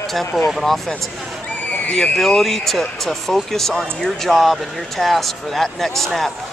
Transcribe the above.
Tempo of an offense. The ability to focus on your job and your task for that next snap.